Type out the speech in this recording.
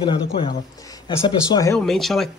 Nada com ela. Essa pessoa realmente ela